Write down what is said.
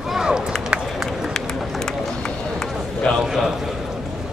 Gaoka.